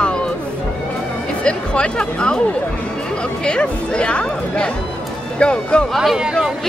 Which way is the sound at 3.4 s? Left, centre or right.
Centre.